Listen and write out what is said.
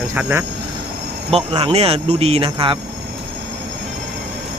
ยังชัดนะ เบาะหลังเนี่ยดูดีนะครับ